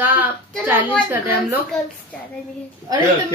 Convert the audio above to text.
Challenge कर रहे हैं हम लोग। अरे।